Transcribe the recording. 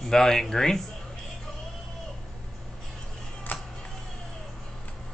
Valiant Green.